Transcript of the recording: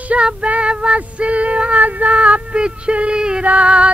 शब वसल अज़ा पिछली रात।